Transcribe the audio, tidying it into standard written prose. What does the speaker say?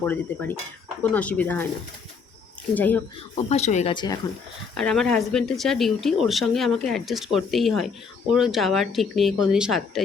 পরে যেতে পারি, কোনো অসুবিধা হয় না। যাই হোক, অভ্যাস হয়ে গেছে এখন। আর আমার হাজব্যান্ডের যা ডিউটি, ওর সঙ্গে আমাকে অ্যাডজাস্ট করতেই হয়। ওরও যাওয়ার ঠিক নেই, কোনো দিন 7টায়।